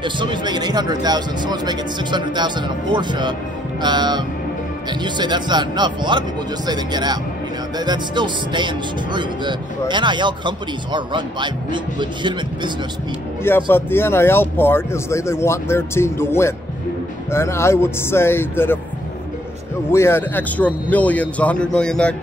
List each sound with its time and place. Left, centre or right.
0.0 s speech: centre
13.4 s speech: centre
19.9 s speech: centre